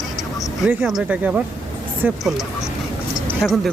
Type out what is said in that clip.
রেখে আমরা এটাকে আবার সেভ করলাম। এখন দেখুন।